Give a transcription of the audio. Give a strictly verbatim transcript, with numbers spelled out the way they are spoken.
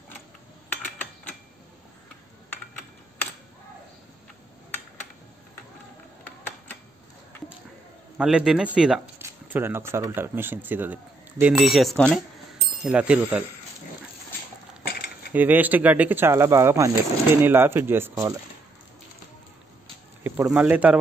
మళ్ళీ దీన్ని సీదా చూడండి ఒకసారి ఉల్టా మిషన్ సీదా దీన్ని తీసేసుకొని ఇలా తిరుగుతుంది. ఇది వేస్ట్ గడ్డికి చాలా బాగా పనిచేస్తుంది. దీన్ని ఇలా ఫిట్ చేసుకోవాలి. ఇప్పుడు మళ్ళీ తర్వాత.